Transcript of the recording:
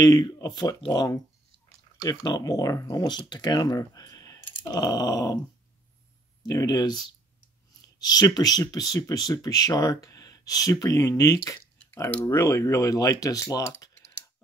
A foot long, if not more, almost at the camera. There it is. Super, super, super, super sharp. Super unique. I really, really like this lock.